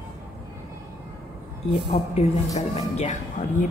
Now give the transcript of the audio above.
ये obtuse angle बन गया और ये।